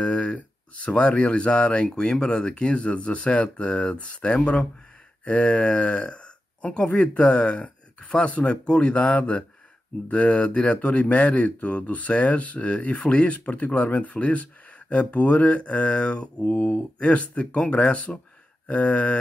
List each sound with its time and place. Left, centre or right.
0.0 s a sound: left
0.8 s speech: left
2.0 s speech: centre; by 16.5 s left
16.5 s speech: left
17.1 s speech: left